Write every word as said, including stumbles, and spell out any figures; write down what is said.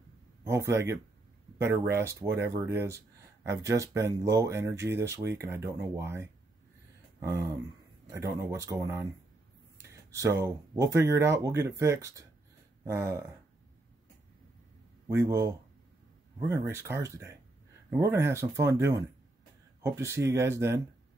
Hopefully I get better rest, whatever it is. I've just been low energy this week, and I don't know why. Um, I don't know what's going on. So we'll figure it out. We'll get it fixed. Uh, we will, we're gonna race cars today, and we're gonna have some fun doing it. Hope to see you guys then.